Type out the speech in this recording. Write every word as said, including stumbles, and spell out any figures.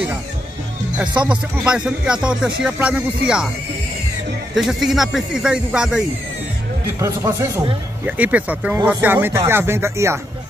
É só você comparecer no Atola Teixeira para negociar. Deixa eu seguir na pesquisa aí do gado aí. De preço para vocês. E aí, pessoal, tem um loteamento aqui à venda aí, ó.